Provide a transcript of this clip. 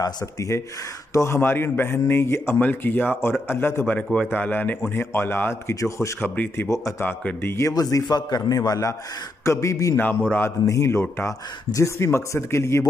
सकती है। तो हमारी उन बहन ने ये अमल किया और अल्लाह तबारक व तआला ने उन्हें औलाद की जो खुशखबरी थी वो अता कर दी। ये वजीफ़ा करने वाला कभी भी नामुराद नहीं लौटा। जिस भी मकसद के लिए वो।